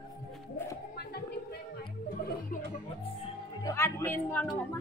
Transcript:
Mantap di Ku admin mono mah.